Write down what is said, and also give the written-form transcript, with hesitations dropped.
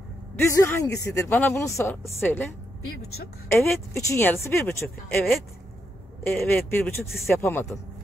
Düzü hangisidir? Bana bunu sor, söyle. 1,5. Evet, üçün yarısı 1,5. Evet. Evet, 1,5 siz yapamadın.